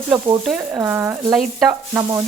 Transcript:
அடுப்பில் போட்டு லைட்டாக நம்ம வந்து.